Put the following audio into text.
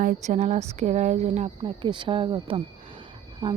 My channel. আজকের আয়োজনে আপনাকে স্বাগতম। আমি।